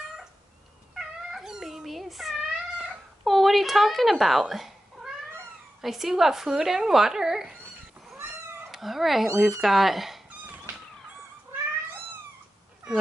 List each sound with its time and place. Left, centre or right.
0.9 s cat: centre
2.5 s cat: centre
3.3 s cat: centre
5.8 s speech: centre
8.7 s speech: centre
11.5 s cat: right